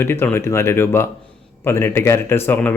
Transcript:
194 രൂപ. 18 ക്യാരറ്റ് സ്വർണ്ണ.